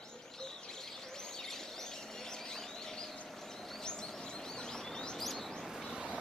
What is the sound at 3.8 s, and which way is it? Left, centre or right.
Chirp, centre.